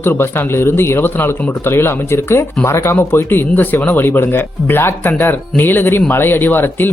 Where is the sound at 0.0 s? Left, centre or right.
Left.